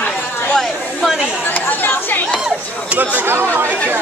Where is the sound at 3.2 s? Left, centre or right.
Right.